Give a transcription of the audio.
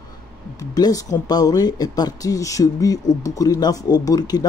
Blaise Compaoré est parti chez lui au Burkina.